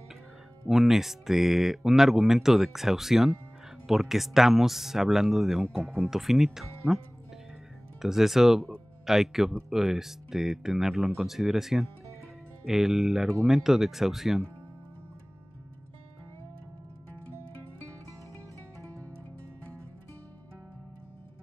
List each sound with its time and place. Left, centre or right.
0.7 s speech: centre
5.8 s speech: right
6.0 s speech: centre
8.0 s speech: centre